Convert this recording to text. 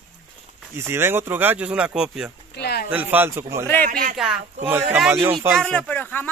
Y si ven otro gallo es una copia. Claro. Del falso, como el réplica. Como el camaleón falso. Pero jamás.